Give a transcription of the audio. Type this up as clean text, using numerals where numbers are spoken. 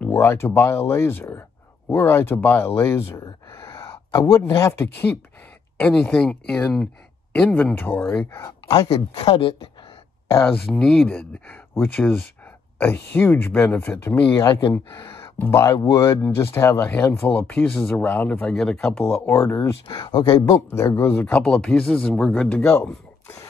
Were I to buy a laser, I wouldn't have to keep anything in inventory. I could cut it as needed, which is a huge benefit to me. I can buy wood and just have a handful of pieces around if I get a couple of orders. Okay, boom, there goes a couple of pieces and we're good to go.